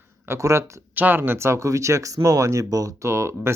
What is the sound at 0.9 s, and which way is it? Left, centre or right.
Speech, right.